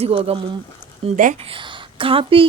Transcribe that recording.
ಹೋಗೋ ಮುಂದೆ ಕಾಫಿ.